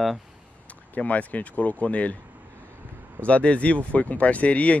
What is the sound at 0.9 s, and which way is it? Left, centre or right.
Speech, left.